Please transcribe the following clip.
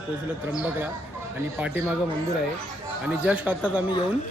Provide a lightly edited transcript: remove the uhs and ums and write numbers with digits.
पोहोचलो त्र्यंबकला आणि पाठीमागं मंदिर आहे आणि जस्ट आत्ताच आम्ही येऊन.